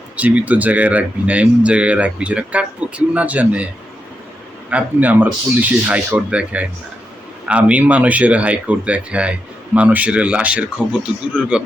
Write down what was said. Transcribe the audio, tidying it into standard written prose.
জীবিত জায়গায় রাখবি না, এমন জায়গায় রাখবি যেটা কাকপক্ষীও না জানে। আপনি আমার পুলিশে হাইকোর্ট দেখায় না, আমি মানুষের হাইকোর্ট দেখাই। মানুষের লাশের খবর তো দূরের কথা।